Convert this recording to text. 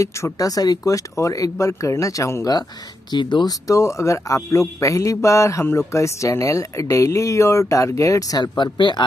एक छोटा सा रिक्वेस्ट और एक बार करना चाहूँगा कि दोस्तों, अगर आप लोग पहली बार हम लोग का इस channel daily your targets helper पे।